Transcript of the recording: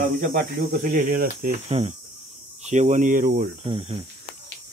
दारूच्या बाटलीवर कसं लिहिलेलं असते, 7 year old.